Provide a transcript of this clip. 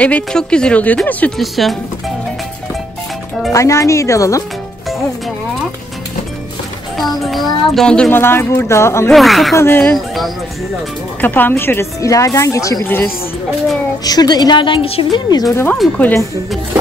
Evet, çok güzel oluyor değil mi sütlüsü? Evet. Anneanneyi de alalım. Evet. Dondurmalar burada ama kapalı. Kapanmış orası. İleriden geçebiliriz. Evet. Şurada ileriden geçebilir miyiz? Orada var mı koli?